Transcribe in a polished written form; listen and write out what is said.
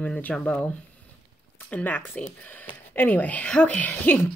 In the jumbo and maxi. Anyway, okay.